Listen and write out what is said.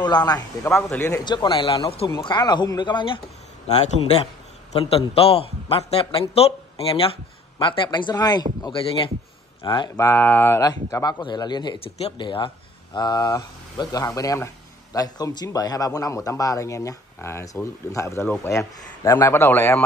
Loa này thì các bác có thể liên hệ trước, con này là nó thùng nó khá là hung đấy các bác nhé. Đấy, thùng đẹp, phân tần to, bát tép đánh tốt anh em nhé. Bát tép đánh rất hay, ok cho anh em. Đấy, và đây các bác có thể là liên hệ trực tiếp để với cửa hàng bên em này. Đây 0972345183 đây anh em nhé. Số điện thoại và Zalo của em. Đây, hôm nay bắt đầu là em.